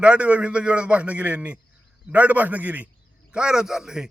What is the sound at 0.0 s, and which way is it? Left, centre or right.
A man's voice, right.